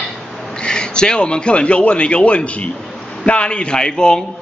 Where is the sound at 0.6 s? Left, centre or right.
Centre.